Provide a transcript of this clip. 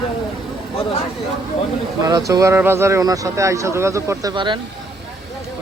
আপনারা চৌয়ারার বাজারে ওনার সাথে আইসা যোগাযোগ করতে পারেন।